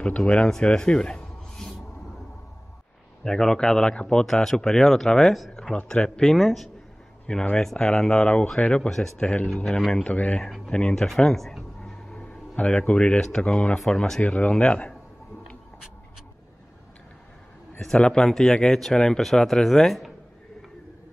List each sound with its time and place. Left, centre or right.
0.0 s a man's voice: centre
3.3 s speech: centre
6.3 s speech: centre
7.2 s speech: centre
9.8 s speech: centre
10.0 s speech: left
11.1 s a sound: centre
12.3 s speech: left
14.2 s speech: left
17.7 s speech: centre